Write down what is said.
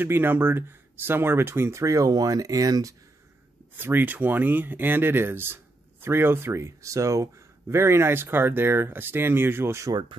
Should be numbered somewhere between 301 and 320, and it is 303. So very nice card there, a Stan Musial short print.